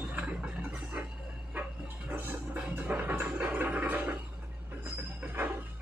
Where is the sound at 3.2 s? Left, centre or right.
Right.